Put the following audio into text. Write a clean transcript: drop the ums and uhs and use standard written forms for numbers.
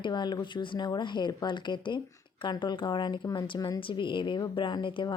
వాళ్ళు చూసినా కూడా హెయిర్ ఫాల్కి అయితే కంట్రోల్ కావడానికి మంచి మంచివి ఏవేవో బ్రాండ్ అయితే.